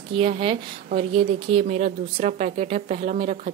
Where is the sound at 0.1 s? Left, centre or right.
Centre.